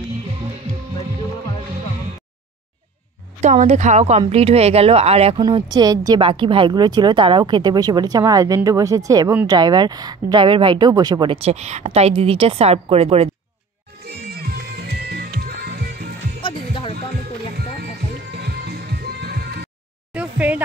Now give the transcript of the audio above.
তো আমাদের খাওয়া কমপ্লিট হয়ে গেল। আর এখন হচ্ছে যে বাকি ভাইগুলো ছিল তারাও খেতে বসে পড়েছে, আমার হাজব্যান্ডও বসেছে এবং ড্রাইভার ভাইটাও বসে পড়েছে। তাই দিদিটা সার্ভ করে করে। ও দিদি ধরো তো, আমি করি একটা একাই। তো ফ্রেন্ড।